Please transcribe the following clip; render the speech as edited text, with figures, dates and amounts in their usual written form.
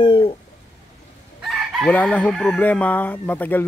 Wala na hong problema, matagal.